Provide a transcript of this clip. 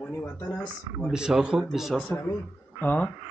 وطن است. بسیار خوب، بسیار خوب.